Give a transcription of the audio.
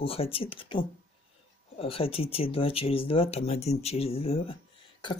Хотит кто. Хотите 2 через 2, там 1 через 2. Как.